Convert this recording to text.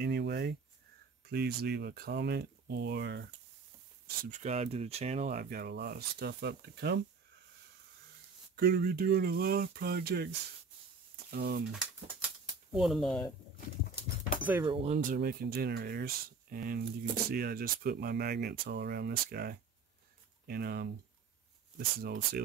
Anyway, please leave a comment or subscribe to the channel. I've got a lot of stuff up to come. Gonna be doing a lot of projects. One of my favorite ones are making generators, and you can see I just put my magnets all around this guy. And this is old ceiling.